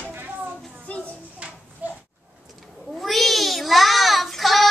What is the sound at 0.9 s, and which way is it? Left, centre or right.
Children playing, left.